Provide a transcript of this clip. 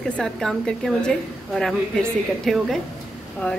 के साथ काम करके मुझे, और हम फिर से इकट्ठे हो गए। और।